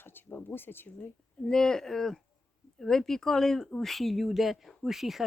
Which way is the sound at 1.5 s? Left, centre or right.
Centre.